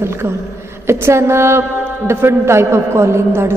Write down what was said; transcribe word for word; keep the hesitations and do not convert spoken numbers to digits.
Alcohol. It's an uh, different type of calling that.